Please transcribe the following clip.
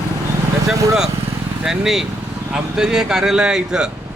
त्याच्यामुळं त्यांनी आमचं जे कार्यालय आहे इथं.